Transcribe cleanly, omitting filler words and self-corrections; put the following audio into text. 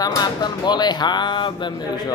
Tá matando bola errada, meu jovem.